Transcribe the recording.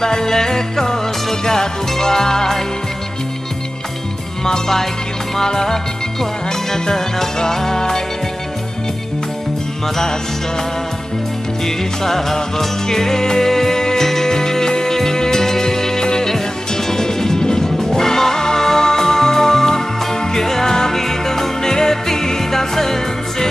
Belle cose che tu fai, ma fai più male quando te ne vai. Me lascia, chissà perché. Ma che la vita non è vita senza.